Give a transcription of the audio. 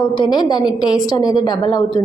అవుతేనే దాని టేస్ట్ అనేది డబల్ అవుతుంది.